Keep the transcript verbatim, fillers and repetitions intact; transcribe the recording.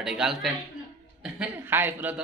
Girlfriend. Hi, bro.